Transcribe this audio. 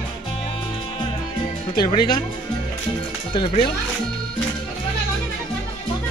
¿No tiene frío? ¿No tiene frío?